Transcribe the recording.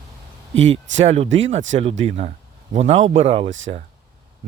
І ця людина, вона обиралася.